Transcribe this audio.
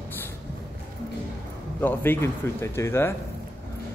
A lot of vegan food they do there.